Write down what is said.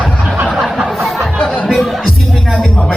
Hindi, isipin natin mabait.